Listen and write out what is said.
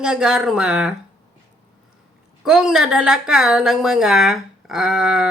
Nga Garma, kung nadala ka ng mga